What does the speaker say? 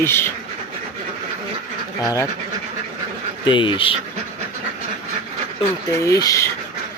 আর 1 23, 23।